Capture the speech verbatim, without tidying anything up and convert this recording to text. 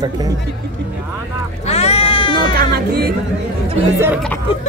Ah, no, cama aquí. Muy cerca.